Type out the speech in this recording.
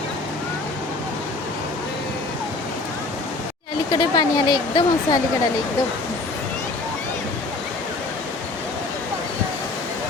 अलीकडे पाणी आले एकदम, असं अलीकडे आले एकदम.